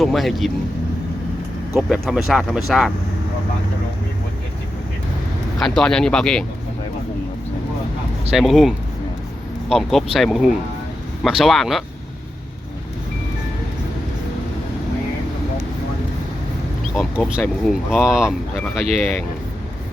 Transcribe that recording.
ส่งมาให้กิน กบแบบธรรมชาติธรรมชาติ ขั้นตอนอย่างนี้บ่าวเก่ง ใส่มะฮุงครับ ใส่หมกหุ่ง อ้อมกบใส่หมกหุ่งหมักสว่างเนาะ อ้อมกบใส่หมกหุ่งพร้อมใส่ผักกระแยง